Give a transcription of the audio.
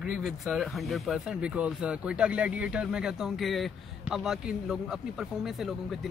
Agree with sir 100% because Quetta Gladiator, मैं कहता हूँ कि अब वाकई लोगों अपनी परफॉर्मेंस से लोगों के दिल।